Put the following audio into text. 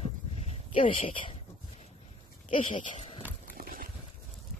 Give it a shake. Give it a shake.